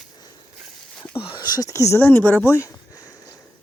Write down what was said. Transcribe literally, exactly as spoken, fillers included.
О, що такий зелений барабой.